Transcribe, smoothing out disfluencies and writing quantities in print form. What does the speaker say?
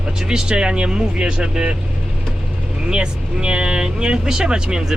Oczywiście ja nie mówię, żeby nie wysiewać między